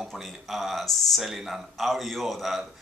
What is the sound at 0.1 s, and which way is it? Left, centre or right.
Speech, centre.